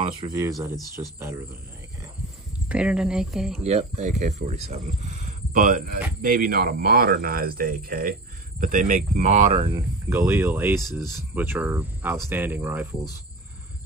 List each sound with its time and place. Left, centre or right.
0.3 s speech: centre
2.7 s speech: centre
3.6 s speech: right; by 13.0 s centre